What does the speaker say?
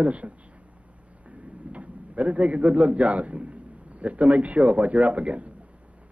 Citizens. Better take a good look, Jonathan, just to make sure of what you're up against.